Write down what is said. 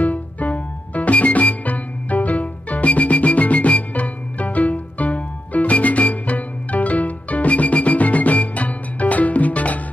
(no speech)